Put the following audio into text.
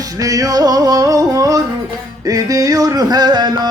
İşliyor, ediyor helal.